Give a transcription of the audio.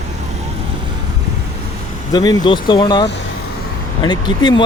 जमीन दोस्त होणार आणि किती.